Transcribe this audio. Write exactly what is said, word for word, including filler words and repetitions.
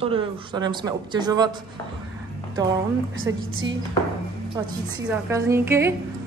Tady už tady nemusíme obtěžovat to sedící, platící zákazníky.